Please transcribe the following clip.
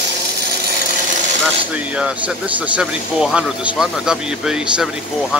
That's the set. This is the 7400. This one, a WB 7400.